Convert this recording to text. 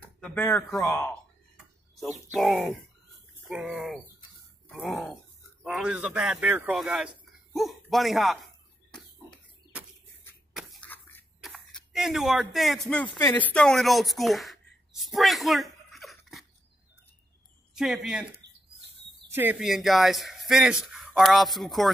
The bear crawl. So boom, boom, boom. Oh, this is a bad bear crawl, guys. Whew, bunny hop. Into our dance move finish, throwing it old school. Sprinkler. Champion. Champion, guys. Finished our obstacle course.